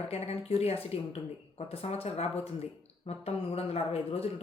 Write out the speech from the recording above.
ఎవరికైనా కానీ క్యూరియాసిటీ ఉంటుంది, కొత్త సంవత్సరం రాబోతుంది, మొత్తం 365 రోజులు.